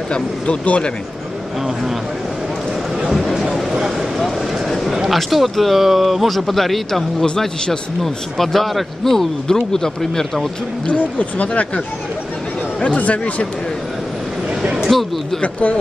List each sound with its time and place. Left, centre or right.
0.5 s speech: left
3.1 s a sound: centre
4.2 s vehicle: centre
5.1 s speech: centre
7.2 s a man's voice: left
8.0 s speech: centre
10.9 s speech: left
12.8 s speech: left
14.6 s speech: right
15.4 s speech: left